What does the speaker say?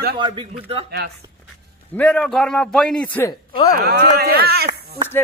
For Big Buddha. Yes. मेरो घरमा बहिनी छे। उसले।